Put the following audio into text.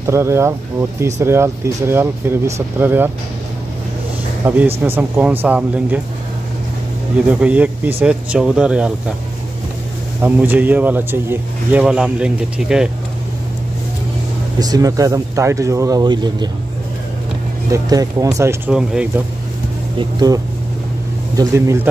17 रियाल, वो 30 रियाल, 30 रियाल, फिर भी 17 रियाल। अभी इसमें से हम कौन सा आम लेंगे? ये देखो, ये एक पीस है 14 रियाल का। अब मुझे ये वाला चाहिए, ये वाला हम लेंगे, ठीक है। इसी में का एकदम टाइट जो होगा वही लेंगे हम। देखते हैं कौन सा स्ट्रॉन्ग है एकदम। एक तो जल्दी मिलता।